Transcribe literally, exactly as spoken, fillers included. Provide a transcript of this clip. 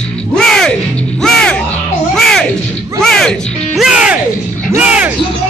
Rage! Rage! Rage! Rage! Rage! Rage!